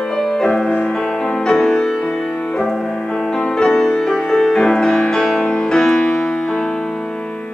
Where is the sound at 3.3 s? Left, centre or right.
Centre.